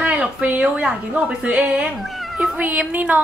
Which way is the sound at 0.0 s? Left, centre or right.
Centre.